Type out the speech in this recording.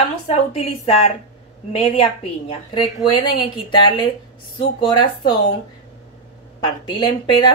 Vamos a utilizar media piña. Recuerden en quitarle su corazón, partirla en